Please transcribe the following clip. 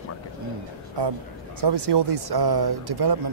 Market. So obviously all these development